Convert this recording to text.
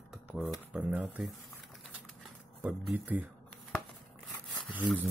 Такой вот помятый, побитый жизнью.